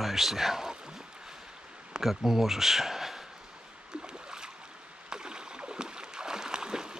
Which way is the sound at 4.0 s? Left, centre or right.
Right.